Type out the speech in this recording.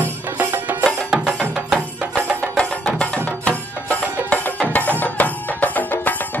(no speech)